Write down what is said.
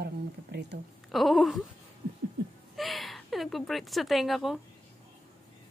Parang napiprito. Oo. Nagpiprito sa tenga ko.